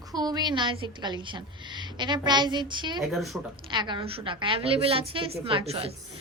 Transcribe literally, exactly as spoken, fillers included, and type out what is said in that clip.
খুবই নাইস একটি কালেকশন। এটার প্রাইস দিচ্ছি এগারোশো টাকা। এগারোশো টাকা। অ্যাভেলেবেল আছে স্মার্ট চয়েস।